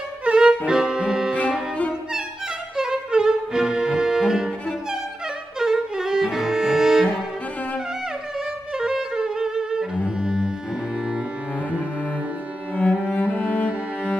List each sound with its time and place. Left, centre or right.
0.2 s music: right
2.9 s music: centre
5.6 s music: centre
8.7 s music: centre
10.0 s cello: centre
12.7 s cello: left